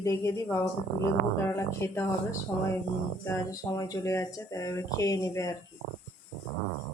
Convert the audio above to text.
রেখে দিই, বাবাকে তুলে দেবো, কেননা খেতে হবে, সময় চলে যাচ্ছে, তাই এবার খেয়ে নেবে আর কি।